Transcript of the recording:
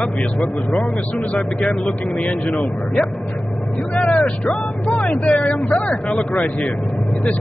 Obvious what was wrong as soon as I began looking the engine over. Yep. You got a strong point there, young feller. Now look right here. This